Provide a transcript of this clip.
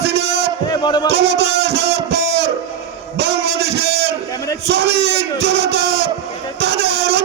ক্ষমতায় আসার পর বাংলাদেশের শ্রমিক জনতা তাদের।